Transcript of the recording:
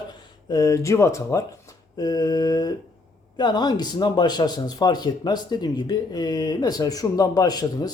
Civata var. Yani hangisinden başlarsanız fark etmez. Dediğim gibi mesela şundan başladınız.